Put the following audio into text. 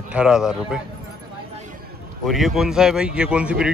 18,000 रुपये। और ये कौन सा है भाई, ये कौन सी ब्रीड?